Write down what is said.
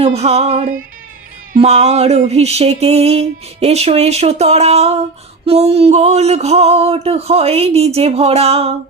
ভার। মার অভিষেকে এসো এসো তরা, মঙ্গল ঘট হয়নি যে ভরা।